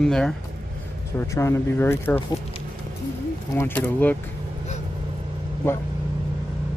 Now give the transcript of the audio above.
There. So we're trying to be very careful. I want you to look. What?